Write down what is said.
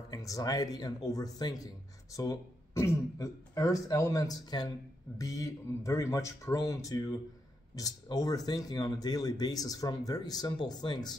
Anxiety and overthinking. So earth element can be very much prone to just overthinking on a daily basis from very simple things.